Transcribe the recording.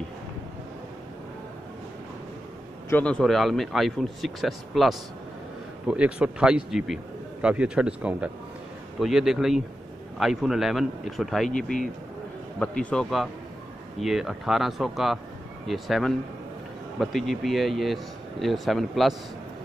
1400 रियाल में iPhone 6s plus, तो 128 GB, काफ़ी अच्छा डिस्काउंट है। तो ये देख लीजिए, आईफोन 11 128 GB 3200 का, ये 1800 का, ये 7 32 GB है, ये 7 प्लस।